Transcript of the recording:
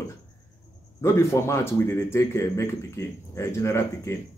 No be for mouth we dey take make pikin, general pikin.